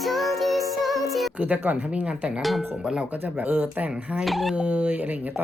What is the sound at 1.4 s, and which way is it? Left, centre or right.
Speech, right.